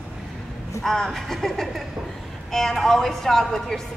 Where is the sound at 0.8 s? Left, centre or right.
Centre.